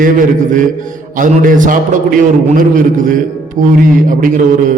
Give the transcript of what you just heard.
தேவை இருக்குது, அதனுடைய சாப்பிடக்கூடிய ஒரு உணர்வு இருக்குது. பூரி அப்படிங்கிற ஒரு.